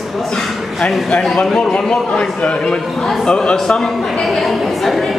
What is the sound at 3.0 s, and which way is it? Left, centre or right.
Speech, centre.